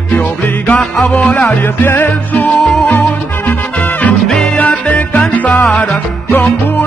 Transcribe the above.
Te obliga a volar y hacia el sur. Si un día te cansaras, procura.